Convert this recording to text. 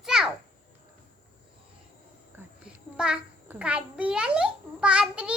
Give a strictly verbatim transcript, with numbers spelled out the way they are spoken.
যাও। বা কাঠবিড়ালি বাদরি।